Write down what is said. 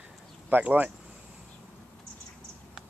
Backlight.